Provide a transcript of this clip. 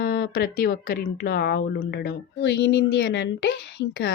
ప్రతి ఒక్కరింట్లో ఆవులు ఉండడం, ఈనింది అని అంటే ఇంకా.